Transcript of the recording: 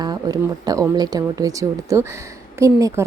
ഒരു മുട്ട ഓംലെറ്റ് അങ്ങോട്ട് വെച്ച് കൊടുത്തു. പിന്നെ.